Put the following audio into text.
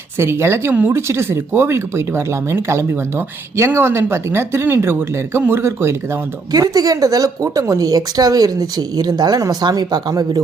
சரி எல்லாத்தையும் முடிச்சுட்டு சரி கோவிலுக்கு போயிட்டு வரலாமேன்னு கிளம்பி வந்தோம். எங்கே வந்தோன்னு பார்த்தீங்கன்னா திருநின்றவூரில் இருக்க முருகர் கோயிலுக்கு தான் வந்தோம். கிருத்திகைன்றதால கூட்டம் கொஞ்சம் எக்ஸ்ட்ராவே இருந்துச்சு. இருந்தாலும் நம்ம சாமி பார்க்காம விடுவோம்.